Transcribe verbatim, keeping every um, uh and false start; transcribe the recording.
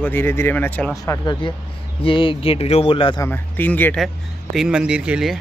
धीरे धीरे मैंने चलना स्टार्ट कर दिया। ये गेट जो बोल रहा था मैं, तीन गेट है, तीन मंदिर के लिए।